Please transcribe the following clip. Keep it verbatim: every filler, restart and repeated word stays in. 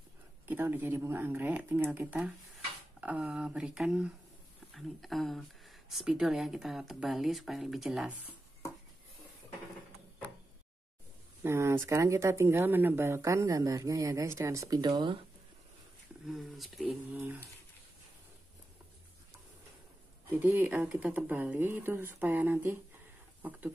Kita udah jadi bunga anggrek, tinggal kita uh, berikan uh, spidol ya, kita tebali supaya lebih jelas. Nah, sekarang kita tinggal menebalkan gambarnya ya guys dengan spidol. Hmm, seperti ini. Jadi uh, kita tebali itu supaya nanti waktu